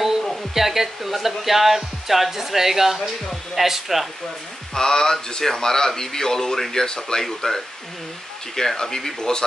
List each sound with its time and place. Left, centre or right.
0.2 s a sound: centre
0.6 s speech: centre
4.7 s speech: centre